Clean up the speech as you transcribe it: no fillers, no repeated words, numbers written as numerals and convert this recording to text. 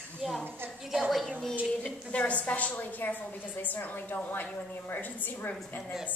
Yeah, you get what you need. They're especially careful because they certainly don't want you in the emergency rooms and then